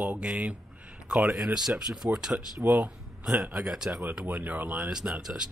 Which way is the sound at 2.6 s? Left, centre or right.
Right.